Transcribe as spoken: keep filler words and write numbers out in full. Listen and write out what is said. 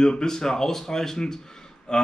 Bisher ausreichend.